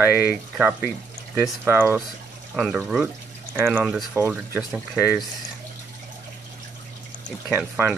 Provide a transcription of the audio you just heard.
I copied these files on the root and on this folder just in case it can't find.